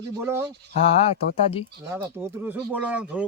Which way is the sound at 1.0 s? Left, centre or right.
Left.